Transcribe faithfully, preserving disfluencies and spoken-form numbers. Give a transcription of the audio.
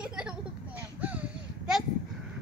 Не лупив. That's.